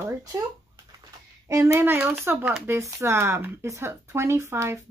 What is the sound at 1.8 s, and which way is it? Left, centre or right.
Speech, right.